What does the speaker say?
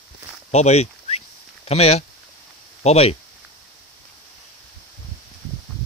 Bobby, come here. Bobby.